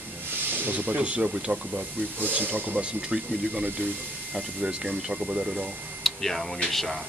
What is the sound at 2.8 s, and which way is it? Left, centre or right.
Speech, right.